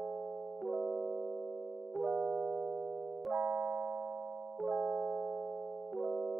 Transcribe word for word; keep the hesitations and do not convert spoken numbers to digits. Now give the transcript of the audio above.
(no speech)